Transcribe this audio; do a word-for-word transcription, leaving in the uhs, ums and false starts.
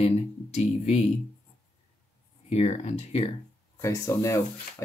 In D V here and here. Okay, so now I